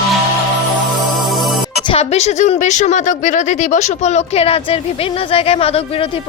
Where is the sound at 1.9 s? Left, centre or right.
Left.